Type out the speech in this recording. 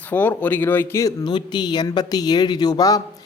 4 ഒരു കിലോയ്ക്ക് 187 രൂപ.